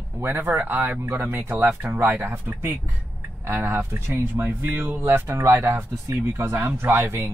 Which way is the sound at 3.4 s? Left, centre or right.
Right.